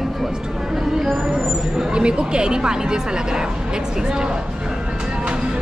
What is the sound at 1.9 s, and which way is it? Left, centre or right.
Speech, right.